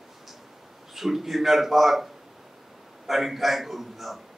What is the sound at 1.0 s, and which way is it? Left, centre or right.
A man's voice, centre.